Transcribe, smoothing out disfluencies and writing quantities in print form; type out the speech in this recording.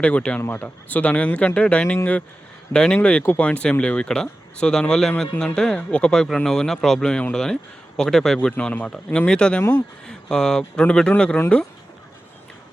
కొట్టాం అనమాట. సో దానికి ఎందుకంటే డైనింగ్లో ఎక్కువ పాయింట్స్ ఏం లేవు ఇక్కడ. సో దానివల్ల ఏమవుతుందంటే ఒక పైప్ రన్ అవునా ప్రాబ్లం ఏమి ఉండదని ఒకటే పైప్ కొట్టినాం అనమాట. ఇంకా మిగతాదేమో 2 బెడ్రూమ్లకు 2.